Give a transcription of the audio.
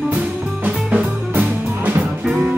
(no speech)